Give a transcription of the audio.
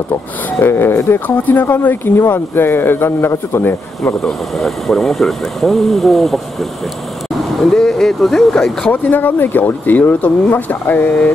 と。で、河内長野駅には、残念ながらちょっとね、うまくとこれ面白いですね。混合バスっていうんですね。で、前回河内長野駅を降りていろいろと見ました。